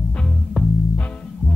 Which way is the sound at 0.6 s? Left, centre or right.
Right.